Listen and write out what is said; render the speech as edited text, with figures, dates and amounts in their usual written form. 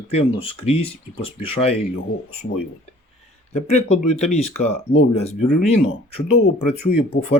Ефективно скрізь і поспішає його освоювати. Для прикладу, італійська ловля з Бірюліно чудово працює по